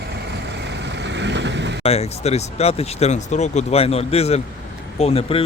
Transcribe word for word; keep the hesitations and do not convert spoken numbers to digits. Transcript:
X тридцять п'ять чотирнадцятого року, два нуль дизель, повний привід.